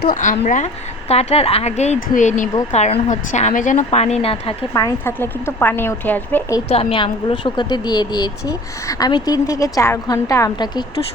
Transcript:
তো আমরা কাটার আগেই ধুয়ে নিব, কারণ হচ্ছে আমে যেন পানি না থাকে, পানি থাকলে কিন্তু পানি উঠে আসবে। এই তো আমি আমগুলো শুকোতে দিয়ে দিয়েছি। আমি 3 থেকে 4 ঘন্টা আমটাকে একটু।